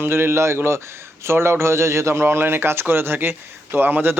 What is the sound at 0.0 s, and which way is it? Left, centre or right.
A man's voice, right.